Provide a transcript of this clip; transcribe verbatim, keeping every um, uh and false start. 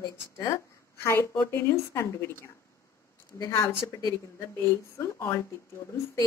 വെച്ചിട്ട് ഹൈപ്പോട്ടന്യൂസ് കണ്ടുപിടിക്കണം. അദ്ദേഹം ആവശ്യപ്പെട്ടിരിക്കുന്നത് ബേസും ഓൾട്ടിറ്റ്യൂഡും.